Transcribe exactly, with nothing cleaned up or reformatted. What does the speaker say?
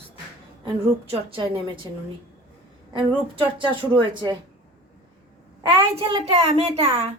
এখন রূপচর্চায় নেমেছেন উনি, এখন রূপচর্চা শুরু হয়েছে। এই ছেলেটা, মেয়েটা।